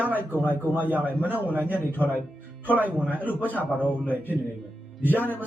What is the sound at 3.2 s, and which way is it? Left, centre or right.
Speech, left.